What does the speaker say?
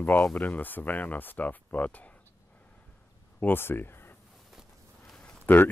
Involve it in the Savanna stuff, but we'll see. They're